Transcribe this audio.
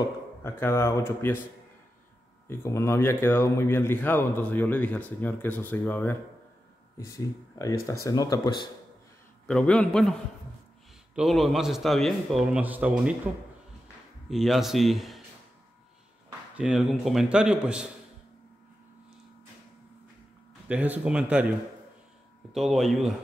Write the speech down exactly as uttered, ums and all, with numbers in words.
A cada ocho pies. Y como no había quedado muy bien lijado, entonces yo le dije al señor que eso se iba a ver. Y sí, ahí está, se nota pues. Pero vean, bueno, todo lo demás está bien, todo lo demás está bonito. Y ya si tiene algún comentario, pues deje su comentario, que todo ayuda.